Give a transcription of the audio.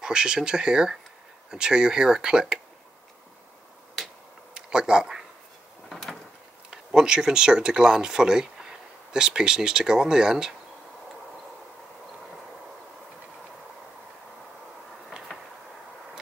Push it into here until you hear a click, like that. Once you've inserted the gland fully, this piece needs to go on the end.